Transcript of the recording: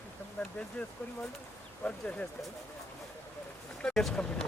System దాన్ని base చేసుకొని వాళ్ళు వర్క్ చేసేస్తారు. అట్లా ఇయర్స్ కంప్లీట్.